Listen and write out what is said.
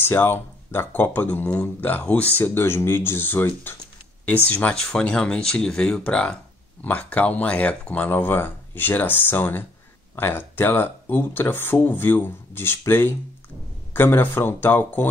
Oficial da Copa do Mundo da Rússia 2018. Esse smartphone realmente ele veio para marcar uma época, uma nova geração, né? Aí a tela Ultra Full View Display, câmera frontal com